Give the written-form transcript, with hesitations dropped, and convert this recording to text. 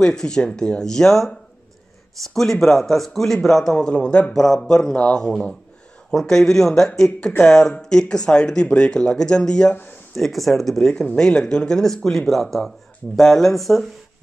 Coefficiente آ جاں squilibrata۔ Squilibrata مطلب ہوندا برابر نہ ہونا۔ ہن کئی واری ہوندا اک ٹائر اک سائیڈ دی بریک لگ جاندی آ تے اک سائیڈ دی بریک نہیں لگدی، اوہنوں کہندے نیں squilibrata، balance.